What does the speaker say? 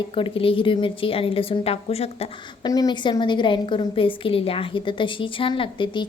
Cut केली, हिरवी मिरची आणि लसूण टाकू शकता, पण मी मिक्सरमध्ये ग्राइंड करून पेस्ट केलेली आहे, तर तशी छान लागते ती.